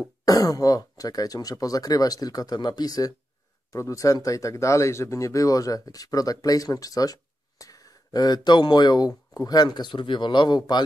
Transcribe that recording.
O, czekajcie, muszę pozakrywać tylko te napisy producenta i tak dalej, żeby nie było, że jakiś product placement czy coś. Tą moją kuchenkę survivalową.